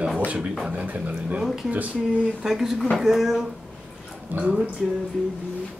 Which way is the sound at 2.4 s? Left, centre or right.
Centre.